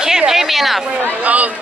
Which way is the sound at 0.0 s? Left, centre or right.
Centre.